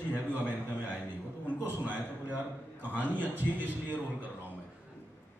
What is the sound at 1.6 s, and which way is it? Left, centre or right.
A man's voice, right.